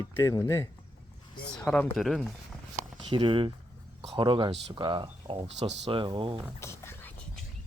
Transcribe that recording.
때문에 사람들은 길을 걸어갈 수가 없었어요.